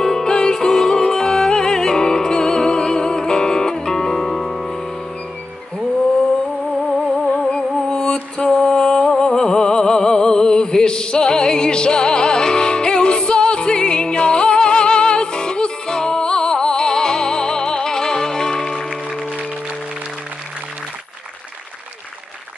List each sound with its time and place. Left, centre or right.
0.0 s music: centre
7.3 s music: centre